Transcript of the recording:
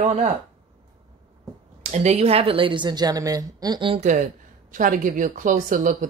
On up. And there you have it, ladies and gentlemen. Good. Try to give you a closer look with